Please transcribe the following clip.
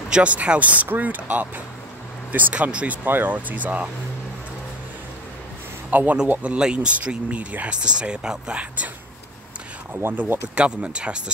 Just how screwed up this country's priorities are. I wonder what the lamestream media has to say about that. I wonder what the government has to